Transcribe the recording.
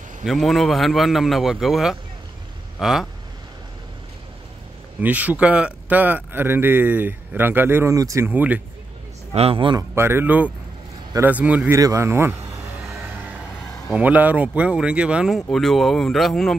Ne mono pvahanu pvanu namna pvwagauha. Nishuka ta rende rangalie roni utsini hule. Hono, pare lo, ya lazimu lipvire pvanu, hono. Wamola rond-point, urenge pvanu, olio wawe undra hunu.